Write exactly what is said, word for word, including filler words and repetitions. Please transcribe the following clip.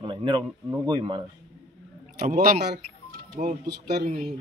Nirok nugui mano. Abo tam. Bo busuk tarikni.